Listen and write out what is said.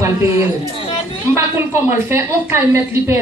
Pral peye l. M pa konn kòman l fè, on kay mèt li pèdi.